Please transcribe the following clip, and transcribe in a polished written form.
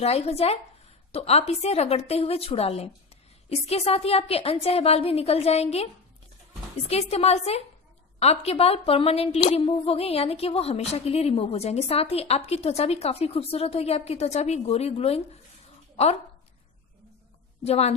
Dry हो जाए तो आप इसे रगड़ते हुए छुड़ा लें। इसके साथ ही आपके अनचाहे बाल भी निकल जाएंगे। इसके इस्तेमाल से आपके बाल परमानेंटली रिमूव हो गए, यानी कि वो हमेशा के लिए रिमूव हो जाएंगे। साथ ही आपकी त्वचा भी काफी खूबसूरत होगी, आपकी त्वचा भी गोरी, ग्लोइंग और जवान।